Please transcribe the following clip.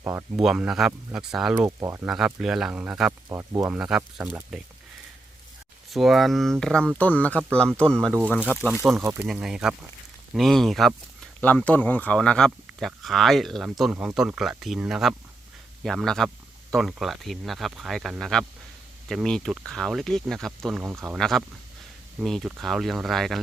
ปอดบวมนะครับ รักษาโรคปอดนะครับเรื้อรังนะครับ ปอดบวมนะครับสำหรับเด็ก ส่วนลำต้นนะครับลำต้นมาดูกันครับลำต้นเขาเป็นยังไงครับ นี่ครับลำต้นของเขานะครับ จะคล้ายลำต้นของต้นกระถินนะครับ ย้ำนะครับ ต้นกระถินนะครับคล้ายกันนะครับ จะมีจุดขาวเล็กๆนะครับ ต้นของเขานะครับ มีจุดขาวเรียงรายกัน